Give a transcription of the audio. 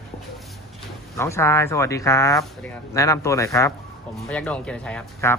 น้องชายสวัสดีครับ สวัสดีครับ แนะนำตัวหน่อยครับ ผมพยัคฆ์โดงเกียรติชัยครับ ครับ